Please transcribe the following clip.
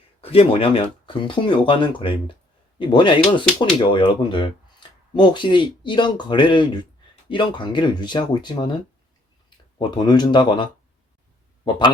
그게 뭐냐면 금품이 오가는 거래입니다. 이 뭐냐? 이거는 스폰이죠, 여러분들. 뭐 혹시 이런 관계를 유지하고 있지만은 뭐 돈을 준다거나 뭐 방.